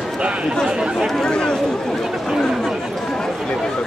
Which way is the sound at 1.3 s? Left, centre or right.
Left.